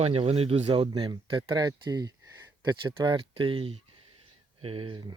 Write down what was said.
Вони йдуть за одним. Т3, Т4.